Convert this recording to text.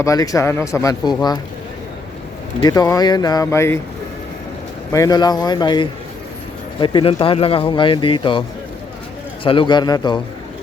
Balik sa ano, sa Manfuha. Dito ko ngayon, may ano lang ako ngayon, may pinuntahan lang ako ngayon dito sa lugar na to.